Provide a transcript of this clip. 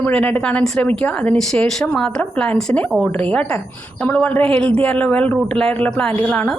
മുഴുവനായിട്ട് കാണാൻ ശ്രമിക്കുക. അതിനുശേഷം മാത്രം പ്ലാന്റ്സിനെ ഓർഡർ ചെയ്യുക കേട്ടോ. നമ്മൾ വളരെ ഹെൽത്തി ആയിട്ടുള്ള വെൽ റൂട്ടഡായിട്ടുള്ള പ്ലാന്റുകളാണ്.